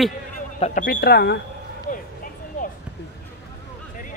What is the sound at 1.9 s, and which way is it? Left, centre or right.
Vehicle, left.